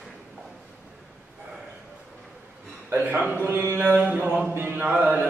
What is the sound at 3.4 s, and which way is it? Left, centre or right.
Mantra, right.